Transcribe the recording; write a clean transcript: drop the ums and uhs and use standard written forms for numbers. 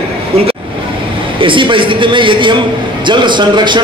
उनका ऐसी परिस्थिति में यदि हम जल संरक्षण।